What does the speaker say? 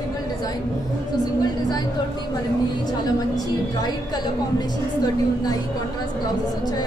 Single design. So single design తోటి మనకి చాలా మంచి bright colour combinations తోటి ఉన్నాయి. కాంట్రాస్ట్ బ్లౌజెస్ వచ్చాయి.